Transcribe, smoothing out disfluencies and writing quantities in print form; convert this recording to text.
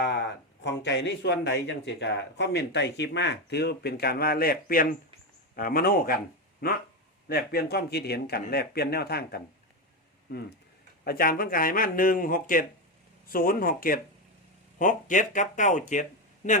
ข้องใจในส่วนใดจังซี่ก็คอมเมนต์ใต้คลิปมา ถือเป็นการว่าแลกเปลี่ยนมโนกันเนาะ แลกเปลี่ยนความคิดเห็นกัน แลกเปลี่ยนแนวทางกัน อาจารย์เพิ่นก็ให้มา 167 067 67 กับ 97 เนื่อง